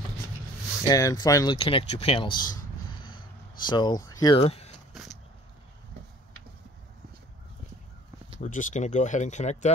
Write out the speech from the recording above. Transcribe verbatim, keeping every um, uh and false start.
And finally connect your panels. So here, we're just gonna go ahead and connect that.